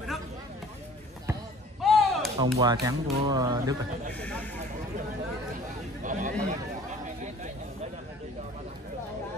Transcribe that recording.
Không qua trắng của Đức rồi.